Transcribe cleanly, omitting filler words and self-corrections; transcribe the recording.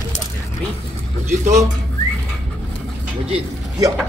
Gogito. Gogito. Here.